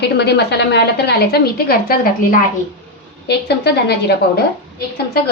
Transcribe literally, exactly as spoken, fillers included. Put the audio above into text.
मार्केटमध्ये मसाला मिळाला तर घालायचा, मी इथे घरचाच घातलेला आहे. एक चमचा धना जिरा पावडर, एक चमचा.